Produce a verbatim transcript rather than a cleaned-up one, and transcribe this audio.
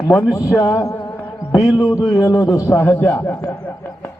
ಮನುಷ್ಯ ಬೀಳುವುದು ಏಳುವುದು ಸಹಜ.